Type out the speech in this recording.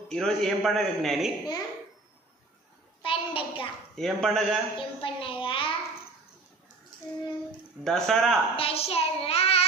ఈరోజు ఏం పండగ జ్ఞాని? పండగ. ఏం పండగ? ఏం పండగ? దసరా. దసరా.